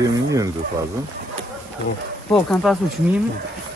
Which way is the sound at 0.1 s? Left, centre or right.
Centre.